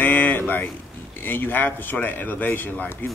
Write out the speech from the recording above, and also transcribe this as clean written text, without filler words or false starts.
Like, and you have to show that elevation. Like, people.